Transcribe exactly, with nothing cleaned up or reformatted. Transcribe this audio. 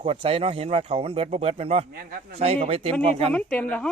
ขวดใส่เนาะเห็นว่าเขามันเบิดบ่เบิดแม่นบ่ แม่นครับ ใส่เข้าไปเต็มพร้อมกัน มันนี้ถ้ามันเต็มแล้วเฮา